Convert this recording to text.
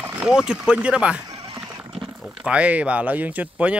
អូជិតពេញទៀតបាទ។ OK បាទឥឡូវយើងជិតពេញ។